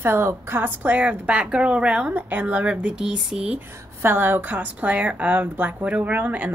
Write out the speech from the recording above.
Fellow cosplayer of the Batgirl realm and lover of the DC, fellow cosplayer of the Black Widow realm and